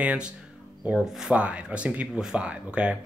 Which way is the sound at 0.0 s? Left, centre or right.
Right.